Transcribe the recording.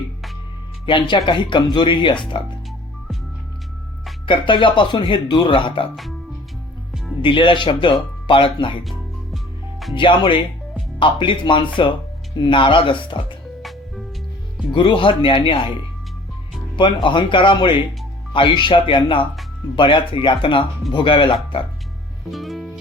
यांच्या काही कमजोरीही असतात. कर्तव्यापासून हे दूर राहतात. दिलेला शब्द पाळत नाहीत, ज्यामुळे आपलीच माणसं नाराज असतात. गुरु हा ज्ञानी आहे, पण अहंकारामुळे आयुष्यात यांना बऱ्याच यातना भोगाव्या लागतात.